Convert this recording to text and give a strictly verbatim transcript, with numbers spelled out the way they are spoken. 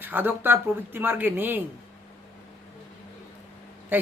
সাধক তো আর প্রবৃত্তি মার্গে নেই। তাই।